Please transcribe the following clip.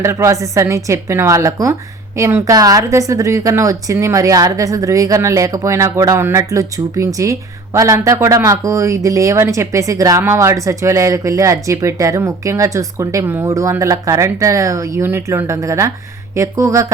Under process అని చెప్పిన వాళ్లకు ఇంకా 6 దశల ధృవీకరణ వచ్చింది. మరి 6 దశల ధృవీకరణ లేకపోయినా కూడా ఉన్నట్లు చూపించి వాళ్ళంతా కూడా మాకు ఇది లేవని చెప్పేసి గ్రామ వార్డు సచివాలయాలకు వెళ్ళి అర్జీ పెట్టారు. ముఖ్యంగా చూసుకుంటే 300 కరెంట్ యూనిట్లు ఉంటుంది కదా, ఎక్కువగా.